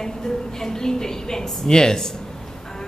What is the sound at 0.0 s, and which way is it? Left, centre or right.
A woman's voice, centre.